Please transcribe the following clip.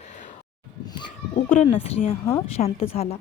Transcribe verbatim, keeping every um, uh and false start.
उग्र नरसिंह शांत झाला.